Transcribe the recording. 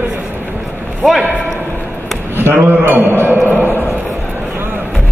Второй раунд.